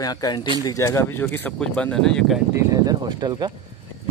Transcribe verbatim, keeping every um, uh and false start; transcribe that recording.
यहाँ कैंटीन दिख जाएगा अभी, जो कि सब कुछ बंद है ना। ये कैंटीन है इधर हॉस्टल का।